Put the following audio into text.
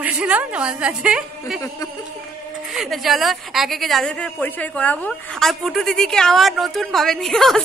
করেছিলাম তোমার সাথে। চলো এক একে যাদের সাথে পরিচয় করাবো, আর পুটু দিদিকে আবার নতুন ভাবে নিয়ে।